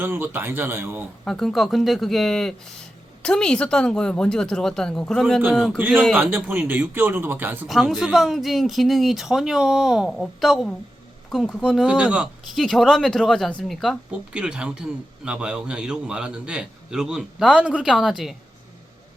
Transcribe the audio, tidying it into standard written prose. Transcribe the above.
것도 아니잖아요. 아, 그러니까 근데 그게 틈이 있었다는 거예요. 먼지가 들어갔다는 거. 그러면은 그러니까요. 그게 1년도 안 된 폰인데 6개월 정도밖에 안 쓴 폰인데. 방수방진 기능이 전혀 없다고. 그럼 그거는 내가 기계 결함에 들어가지 않습니까? 뽑기를 잘못했나 봐요. 그냥 이러고 말았는데 여러분 나는 그렇게 안 하지.